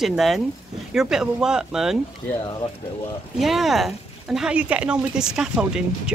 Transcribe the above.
Then you're a bit of a workman. Yeah, I like a bit of work. Yeah. And how are you getting on with this scaffolding?